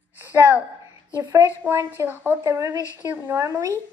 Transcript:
So, you first want to hold the Rubik's Cube normally.